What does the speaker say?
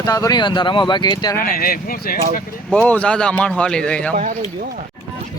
તો નહીં અંધારામાં, બાકી અત્યારે છે ને બહુ ઝાઝા માણસો હાલી જાય છે આમ.